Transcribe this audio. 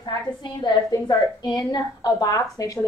Practicing that if things are in a box, make sure